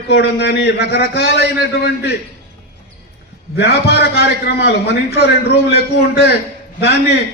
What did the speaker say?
పెట్టుకోవడం కానీ రకరకాలైనటువంటి వ్యాపార కార్యక్రమాలు. మన ఇంట్లో 2 రూములు ఎక్కువ ఉంటే దాన్ని